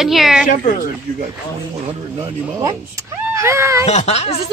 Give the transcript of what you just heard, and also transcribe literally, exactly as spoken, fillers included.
In here. Shepherd. You got twenty-one hundred ninety miles. Hi. Is this